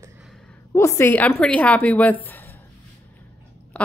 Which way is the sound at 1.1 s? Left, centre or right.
Left.